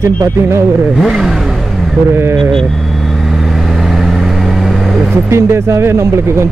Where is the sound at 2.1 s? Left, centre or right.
Right.